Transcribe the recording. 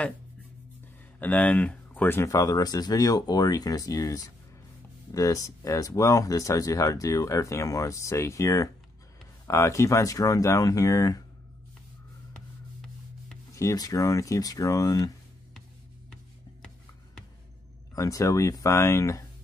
And then, of course, you can follow the rest of this video, or you can just use this as well. This tells you how to do everything I'm going to say here. Keep on scrolling down here. Keep scrolling, keep scrolling until we find